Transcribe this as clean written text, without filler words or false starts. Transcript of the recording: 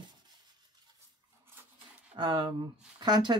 Content.